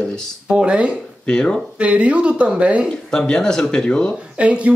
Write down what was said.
Porém, Pero período também también es el periodo em que